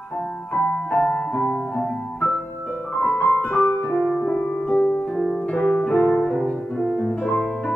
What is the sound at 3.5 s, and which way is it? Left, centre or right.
Piano, left.